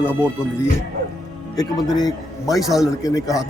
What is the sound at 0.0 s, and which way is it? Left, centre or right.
Speech, centre.